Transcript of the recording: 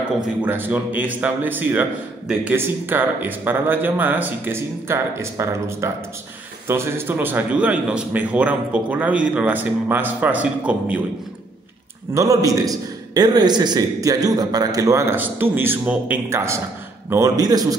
Configuración establecida de qué SIM card es para las llamadas y qué SIM card es para los datos. Entonces esto nos ayuda y nos mejora un poco la vida y nos la hace más fácil con MIUI. No lo olvides, RSC te ayuda para que lo hagas tú mismo en casa. No olvides suscribirte.